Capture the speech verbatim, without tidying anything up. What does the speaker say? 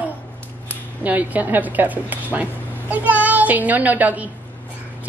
No, you can't have the cat food. It's mine. Say no, no, doggy.